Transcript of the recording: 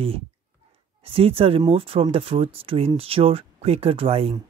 Seeds are removed from the fruits to ensure quicker drying.